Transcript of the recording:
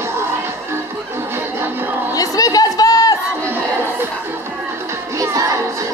Nie słychać was!